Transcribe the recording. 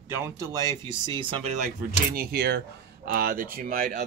Don't delay if you see somebody like Virginia here that you might.